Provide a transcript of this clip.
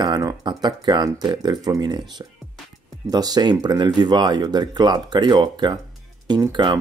Attaccante del Fluminense. Da sempre nel vivaio del club carioca, in campo.